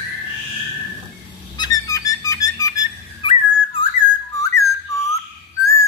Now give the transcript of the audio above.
(no speech)